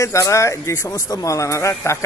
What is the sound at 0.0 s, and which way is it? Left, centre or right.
A man's voice, left.